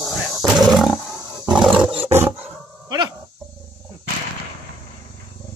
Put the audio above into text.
放这。